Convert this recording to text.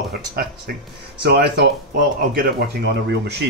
advertising. So I thought, well, I'll get it working on a real machine.